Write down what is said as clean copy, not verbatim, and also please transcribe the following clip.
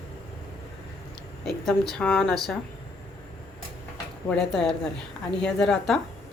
एकदम छान अशा वड्या तयार झाल्या. आणि ह्या जर आता.